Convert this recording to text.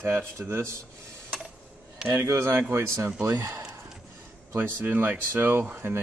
Attached to this, and it goes on quite simply. Place it in like so, and then